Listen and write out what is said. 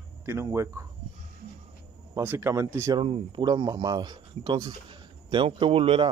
Tiene un hueco. Básicamente hicieron puras mamadas. Entonces tengo que volver a